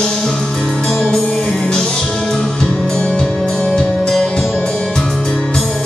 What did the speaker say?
We.